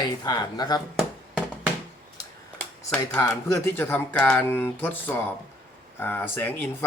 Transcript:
ถ่านนะครับ ใส่ถ่านเพื่อที่จะทำการทดสอบ แสงอินฟ